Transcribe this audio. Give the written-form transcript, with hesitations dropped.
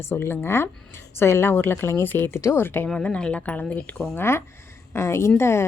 சொல்லுங்கள். ஸோ எல்லா உருளைக்கிழங்கையும் சேர்த்துட்டு ஒரு டைம் வந்து நல்லா கலந்து விட்டுக்கோங்க. இந்த